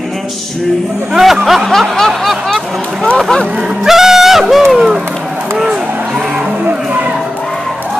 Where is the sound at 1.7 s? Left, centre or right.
Centre.